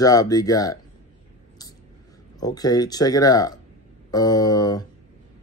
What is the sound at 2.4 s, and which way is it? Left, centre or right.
Speech, centre.